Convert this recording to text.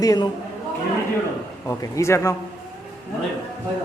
ചെയ്യുന്നു? ഓക്കെ. ഈ ചേട്ടനോ?